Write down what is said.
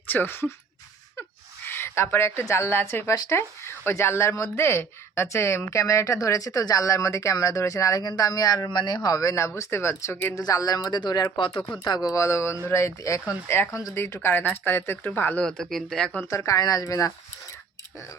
তারপরে একটা জানলা আছে ওই পাশটায়, ওই জানলার মধ্যে হচ্ছে ক্যামেরাটা ধরেছে, তো জানলার মধ্যে ক্যামেরা ধরেছে, নাহলে কিন্তু আমি আর মানে হবে না, বুঝতে পারছো। কিন্তু জানলার মধ্যে ধরে আর কতক্ষণ থাকবো বলো বন্ধুরা। এখন এখন যদি একটু কারেন্ট আসতো তাহলে তো একটু ভালো হতো, কিন্তু এখন তো আর কারেন্ট আসবে না।